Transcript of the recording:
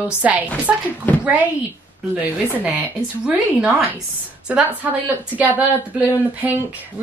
Say. It's like a grey blue, isn't it? It's really nice. So that's how they look together, the blue and the pink.